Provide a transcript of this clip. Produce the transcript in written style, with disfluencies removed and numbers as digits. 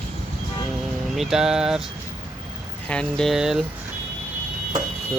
Metre, handle.